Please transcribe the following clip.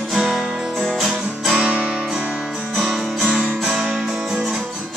(no speech)